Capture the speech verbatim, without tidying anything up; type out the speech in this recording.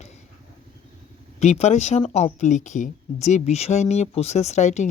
Preparation of লিখে যে বিষয় নিয়ে প্রসেস রাইটিং।